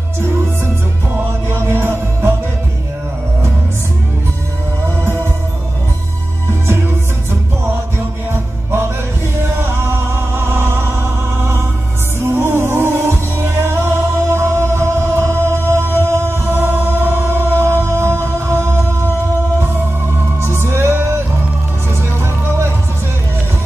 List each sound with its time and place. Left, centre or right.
1.5 s music: right
5.0 s music: right
9.4 s music: right
12.2 s music: right
20.4 s music: right